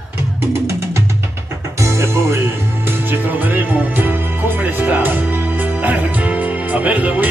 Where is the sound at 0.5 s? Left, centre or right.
Right.